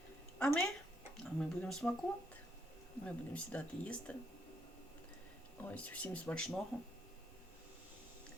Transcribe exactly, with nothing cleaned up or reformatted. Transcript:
А ми, а ми будемо смакувати. Ми будемо сідати їсти. Ось, всім смачного.